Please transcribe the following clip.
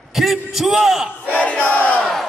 김주하!